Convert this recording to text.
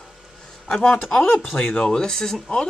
I want autoplay though. This isn't auto.